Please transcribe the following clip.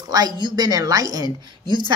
Like you've been enlightened. You've